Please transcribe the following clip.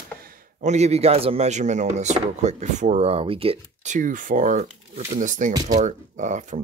I want to give you guys a measurement on this real quick before we get too far ripping this thing apart from